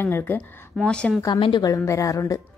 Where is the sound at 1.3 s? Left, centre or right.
Left.